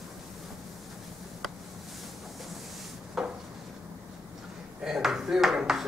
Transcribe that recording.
And the theorem